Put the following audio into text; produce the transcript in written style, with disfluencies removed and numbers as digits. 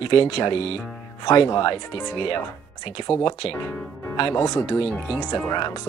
Eventually finalize this video. Thank you for watching. I'm also doing Instagram, so.